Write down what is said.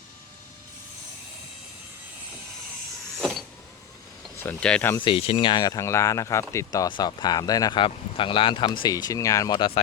สนใจทำสีชิ้นงานกับทางร้านนะครับ ติดต่อสอบถามได้นะครับ ทางร้านทำสีชิ้นงานมอเตอร์ไซ